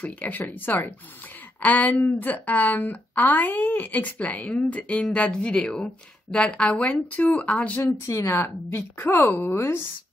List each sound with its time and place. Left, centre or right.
0.0 s speech: left
8.1 s a woman's voice: left
8.4 s speech: left